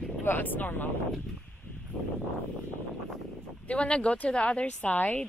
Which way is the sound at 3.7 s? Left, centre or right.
Centre.